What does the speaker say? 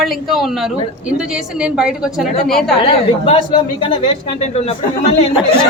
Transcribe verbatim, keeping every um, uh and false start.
వాళ్ళు ఇంకా ఉన్నారు. ఇంత చేసి నేను బయటకు వచ్చానంటే నేను బిగ్ బాస్ లో మీకన్నా వేస్ట్ కంటెంట్ ఉన్నప్పుడు మిమ్మల్ని ఎందుకు?